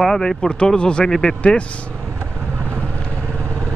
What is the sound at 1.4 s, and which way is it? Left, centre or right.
Speech, left.